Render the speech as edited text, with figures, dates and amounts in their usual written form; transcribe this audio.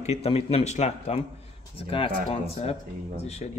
Itt, amit nem is láttam, ez a Card Concept, ez is egy.